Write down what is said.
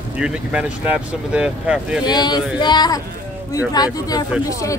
You managed to nab some of the party earlier? Yes, yeah. We grabbed it there from the shed.